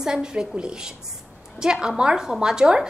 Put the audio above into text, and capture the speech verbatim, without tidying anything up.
And regulations, যে আমাৰ সমাজৰ।